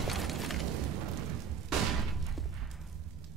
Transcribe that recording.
(no speech)